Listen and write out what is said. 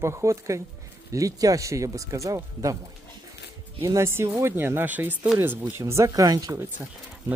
Походкой, летящей, я бы сказал, домой. И на сегодня наша история с Бучем заканчивается. Но